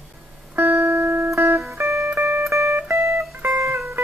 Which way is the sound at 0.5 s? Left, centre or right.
Right.